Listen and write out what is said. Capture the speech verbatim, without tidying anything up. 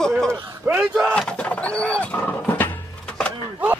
Ready, drop!